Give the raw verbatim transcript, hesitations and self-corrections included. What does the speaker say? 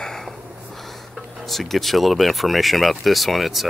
To get you a little bit of information about this one, it's a